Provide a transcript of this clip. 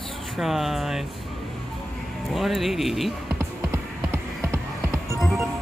Let's try 1 in 880.